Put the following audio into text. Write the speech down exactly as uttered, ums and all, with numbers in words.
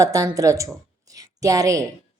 સ્વતંત્ર છો. ત્યારે.